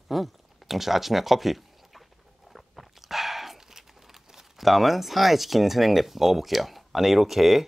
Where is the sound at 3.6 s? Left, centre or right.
Centre.